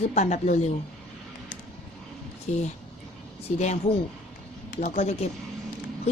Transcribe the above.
คือปั่นแบบเร็วๆ โอเค สีแดงพุ่ง เราก็จะเก็บ